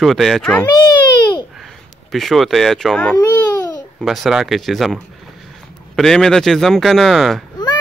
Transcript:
پیشو ته یې اچوم، پیشو ته یې اچوم. بس راکړئ چې ځم. پرې مې ده چې ځم که نه.